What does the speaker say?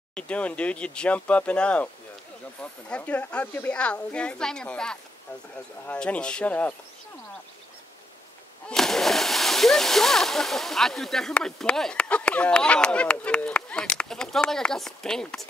You doing, dude? You jump up and out. Yeah, jump up and out. I have to be out, okay? Slam your back. As high as possible. Jenny, shut up. Shut up. Good job. Ah, dude, that hurt my butt. Yeah, I know, dude. Like, I felt like I got spanked.